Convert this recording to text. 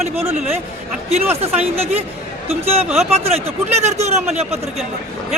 बोलवलेलं आहे आणि 3 वाजता सांगितलं की तुमचं अपात्र आहे. तर कुठल्या धर्तीवर आम्हाला अपात्र केलं?